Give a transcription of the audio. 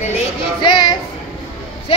Lady, zus.